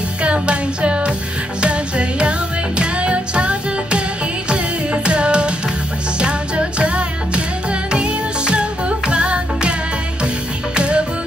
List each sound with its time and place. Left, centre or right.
0.2 s music: right